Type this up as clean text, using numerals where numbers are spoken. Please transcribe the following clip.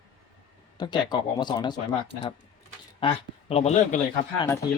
ต้องแกะกรอบออกมาสองนะสวยมากนะครับ อ่ะเรามาเริ่มกันเลยครับ 5 นาที